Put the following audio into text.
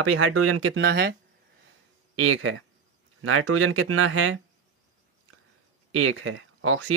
पे हाइड्रोजन कितना है, एक है। नाइट्रोजन कितना है, एक है। ऑक्सीजन।